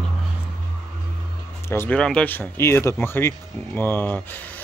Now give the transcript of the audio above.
Разбираем дальше. И этот маховик.